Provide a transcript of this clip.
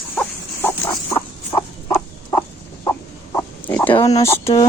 এটাও নষ্ট।